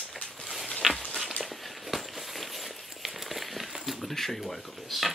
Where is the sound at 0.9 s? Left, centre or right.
Centre.